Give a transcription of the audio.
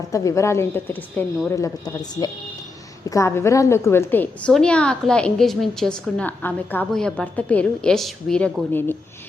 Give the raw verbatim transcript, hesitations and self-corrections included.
భర్త వివరాలేంటో తెలిస్తే నోరెళ్లబెట్టవలసిందే. ఇక ఆ వివరాల్లోకి వెళ్తే, సోనియా ఆకుల ఎంగేజ్మెంట్ చేసుకున్న ఆమె కాబోయే భర్త పేరు యష్ వీరగోనేని.